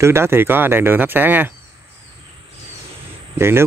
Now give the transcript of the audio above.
Trước đó thì có đèn đường thắp sáng ha. Điện nước.